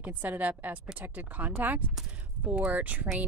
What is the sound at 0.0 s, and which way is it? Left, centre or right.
A woman's voice, right.